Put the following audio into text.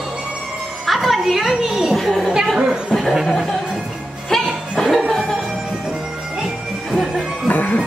あとは自由に。へい。